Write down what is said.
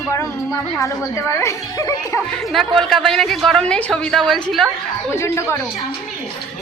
গরম, উমা ভালো বলতে পারবে। না, কলকাতায় নাকি গরম নেই, সবিতা বলছিল। প্রচন্ড গরম।